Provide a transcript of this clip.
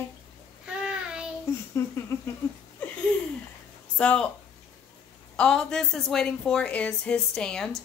Hi. So, all this is waiting for is his stand.